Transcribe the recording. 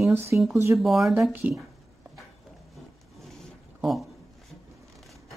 Tem os 5 de borda aqui. Ó.